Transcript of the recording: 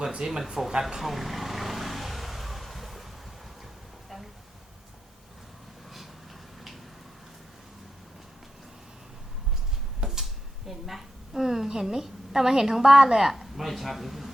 ก่อนสิมันโฟกัสเข้า เห็นไหม อืม เห็นนี่ แต่มันเห็นทั้งบ้านเลยอะ ไม่ชัดเลย